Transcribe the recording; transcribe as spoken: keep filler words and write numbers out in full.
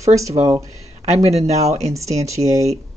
First of all, I'm gonna now instantiate.